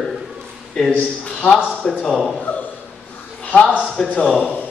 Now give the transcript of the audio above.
Is hospital. Hospital.